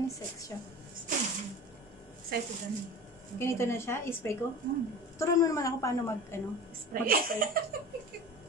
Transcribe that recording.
Unisex siya. Excited kami. Ganito na siya, i-spray ko. Turuan mo naman ako paano mag, ano, Spray. Mag-spray.